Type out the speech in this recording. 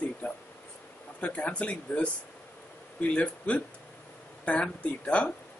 theta. After cancelling this, we left with tan theta.